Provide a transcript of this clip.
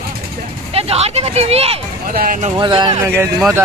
ए झर्दिएको तिमी। मजा आएन, मजा आएन गाइज, मजा।